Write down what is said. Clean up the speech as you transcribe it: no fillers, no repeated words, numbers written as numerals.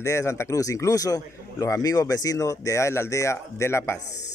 Aldea de Santa Cruz, incluso los amigos vecinos de allá de la aldea de La Paz.